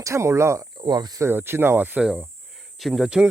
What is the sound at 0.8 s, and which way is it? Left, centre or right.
Speech, right.